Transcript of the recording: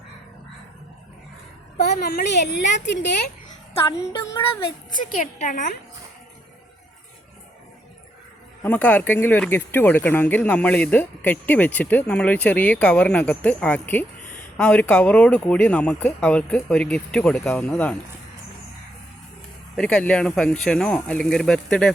അപ്പോൾ നമ്മൾ എല്ലാത്തിന്റെ തണ്ടും കൂടെ വെച്ച് കെട്ടണം. നമുക്ക് ആർക്കെങ്കിലും ഒരു ഗിഫ്റ്റ് കൊടുക്കണമെങ്കിൽ നമ്മളിത് കെട്ടി വെച്ചിട്ട് നമ്മളൊരു ചെറിയ കവറിനകത്ത് ആക്കി ആ ഒരു കവറോട് കൂടി നമുക്ക് അവർക്ക് ഒരു ഗിഫ്റ്റ് കൊടുക്കാവുന്നതാണ്. ഒരു കല്യാണ ഫങ്ഷനോ അല്ലെങ്കിൽ ഒരു ബർത്ത്ഡേ.